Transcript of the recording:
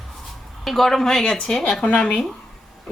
গরম হয়ে গেছে, এখন আমি।